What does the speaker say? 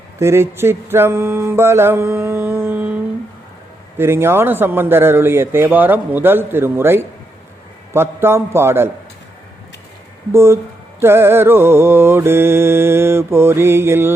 திருச்சிற்றம்பலம். திருஞான சம்பந்தர் அருளிய தேவாரம் முதல் திருமுறை 10ஆம் பாடல். புத்தரோடு பொறியில்.